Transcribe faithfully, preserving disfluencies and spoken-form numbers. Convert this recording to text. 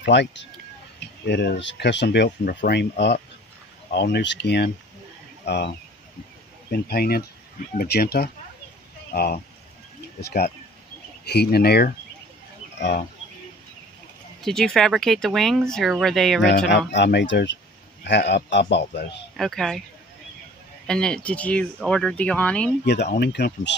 Flight. It is custom built from the frame up, all new skin, uh, been painted magenta. Uh, it's got heating and air. Uh, Did you fabricate the wings or were they original? No, I, I made those. I, I bought those. Okay. And it, did you order the awning? Yeah, the awning come from